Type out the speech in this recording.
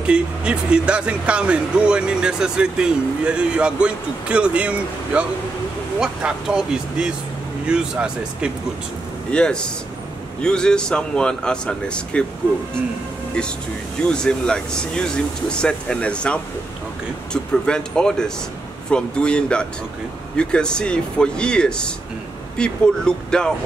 If he doesn't come and do any necessary thing, you are going to kill him. What at all is this used as a scapegoat? Yes, using someone as an scapegoat is to use him to set an example to prevent others from doing that. You can see for years, people look down.